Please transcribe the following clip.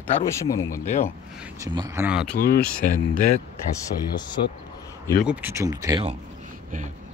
따로 심어 놓은 건데요. 지금 하나, 둘, 셋, 넷, 다섯, 여섯, 일곱 주 정도 돼요. 예.